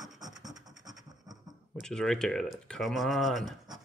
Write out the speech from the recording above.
which is right there. That come on.